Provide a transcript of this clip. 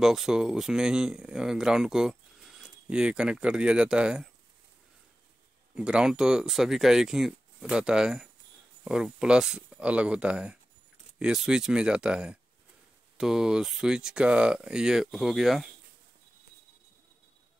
Box हो उसमें ही ground को ये कनेक्ट कर दिया जाता है। ग्राउंड तो सभी का एक ही रहता है और प्लस अलग होता है, ये स्विच में जाता है। तो स्विच का ये हो गया।